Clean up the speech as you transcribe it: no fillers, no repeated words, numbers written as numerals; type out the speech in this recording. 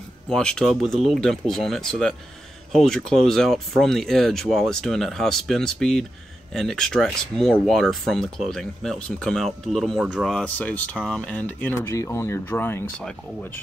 Washtub with the little dimples on it, so that holds your clothes out from the edge while it's doing that high spin speed and extracts more water from the clothing. Helps them come out a little more dry, saves time and energy on your drying cycle, which